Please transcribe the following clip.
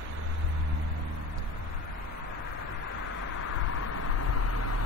(no speech)